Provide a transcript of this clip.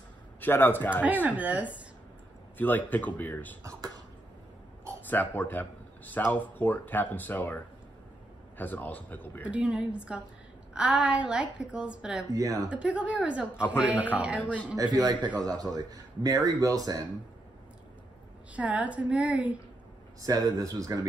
Shout outs, guys. I remember those. If you like pickle beers, Oh, God. Southport Tap and Cellar has an awesome pickle beer. But do you know what it's called? I like pickles, but the pickle beer was okay. I'll put it in the comments. I wouldn't If you like pickles, absolutely. Mary Wilson. Shout out to Mary. Said that this was going to be